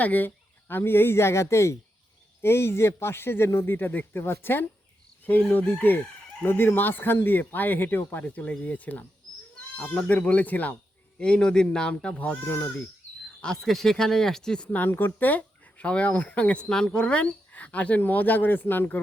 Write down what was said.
আগে আমি এই জায়গাতেই, এই যে পাশে যে নদীটা দেখতে পাচ্ছেন, সেই নদীতে, নদীর মাঝখান দিয়ে পায়ে হেঁটেও পারে চলে গিয়েছিলাম। আপনাদের বলেছিলাম এই নদীর নামটা ভদ্র নদী। আজকে সেখানেই আসছি স্নান করতে। সবাই আমার সঙ্গে স্নান করবেন, আসেন মজা করে স্নান করবেন।